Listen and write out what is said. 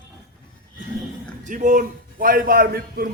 জীবন কয়বার মৃত্যুর।